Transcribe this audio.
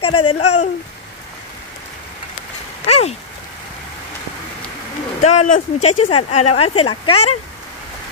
Cara de lodo. Ay. Todos los muchachos a lavarse la cara.